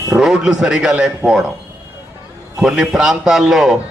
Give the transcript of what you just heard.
రోడ్లు సరిగా లేకపోవడం, కొన్ని ప్రాంతాల్లో.